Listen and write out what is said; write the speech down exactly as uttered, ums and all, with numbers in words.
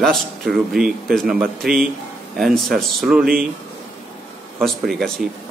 Last rubric, page number three, answer slowly, phosphoric acid.